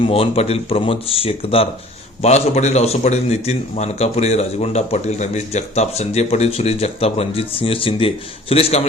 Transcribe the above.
Mohan Patil, Pramod Shekdar, Balasaheb Patil, Raosaheb Patil, Nitin Mankapure, Rajgonda Patil, Ramesh Jagtap, Sanjay Patil, Suresh Jagtap, Ranjit Singh Shinde, Suresh Kamble.